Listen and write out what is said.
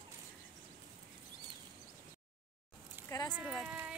करा सुरुवात.